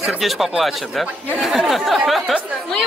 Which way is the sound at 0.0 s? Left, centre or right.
Centre.